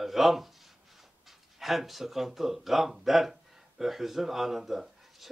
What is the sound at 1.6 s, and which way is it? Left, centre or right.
Speech, centre.